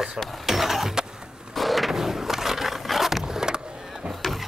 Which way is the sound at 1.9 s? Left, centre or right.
Centre.